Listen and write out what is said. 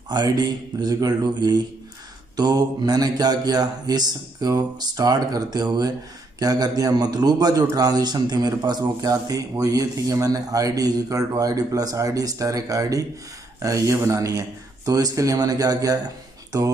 ID is equal to E। तो मैंने क्या किया, इसको स्टार्ट करते हुए क्या कर दिया, मतलूबा जो ट्रांजिशन थी मेरे पास वो क्या थी, वो ये थी कि मैंने ID is equal to ID plus ID asterisk ID ये बनानी है। तो इसके लिए मैंने क्या किया, तो।